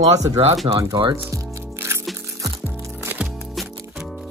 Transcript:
Lots of Drytron cards.